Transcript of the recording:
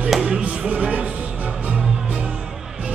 Is veur mich.